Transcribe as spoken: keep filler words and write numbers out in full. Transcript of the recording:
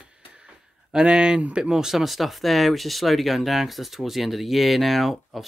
And then a bit more summer stuff there, which is slowly going down because that's towards the end of the year now. I've